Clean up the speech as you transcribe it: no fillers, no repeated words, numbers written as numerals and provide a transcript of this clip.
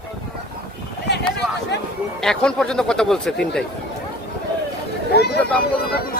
এখন পর্যন্ত কত বলছে তিনটাই? এই দুটো দাম বলছে।